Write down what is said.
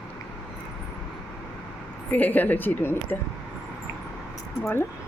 পেয়ে গেল চিরুনিটা। বলো।